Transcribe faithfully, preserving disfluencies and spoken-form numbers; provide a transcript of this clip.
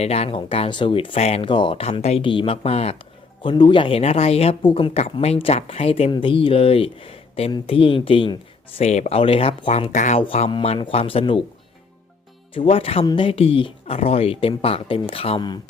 ในด้านของการ service แฟนก็ทำได้ดีมากๆ คนดูอยากเห็นอะไรครับ ผู้กำกับแม่งจัดให้เต็มที่เลย เต็มที่จริงๆ เสพเอาเลยครับ ความกาวความมันความสนุก ถือว่าทำได้ดีอร่อยเต็มปากเต็มคำ